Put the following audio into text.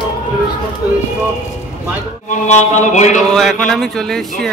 তো এখন আমি চলে এসেছি।